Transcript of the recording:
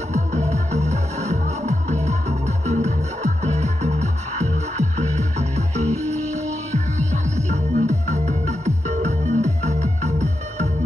(no speech)